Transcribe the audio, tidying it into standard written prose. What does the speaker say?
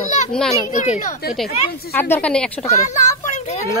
না না, এটাই এটাই, আর দরকার নেই, 100 টাকা।